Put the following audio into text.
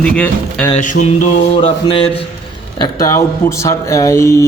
দিকে সুন্দর আপনার একটা আউটপুট এই।